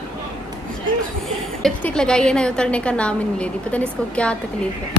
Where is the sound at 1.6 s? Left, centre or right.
Centre.